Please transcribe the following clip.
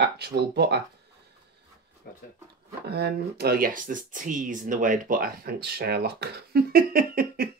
Actual butter. Butter. Oh yes, there's T's in the word butter. Thanks, Sherlock.